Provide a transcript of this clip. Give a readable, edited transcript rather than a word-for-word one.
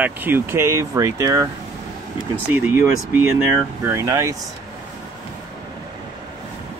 QCave right there. You can see the USB in there, very nice.